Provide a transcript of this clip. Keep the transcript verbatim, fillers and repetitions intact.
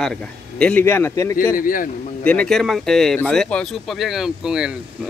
Larga. Es liviana, tiene que sí, liviana, tiene que ir man, eh, madera. Supa, supa bien con el.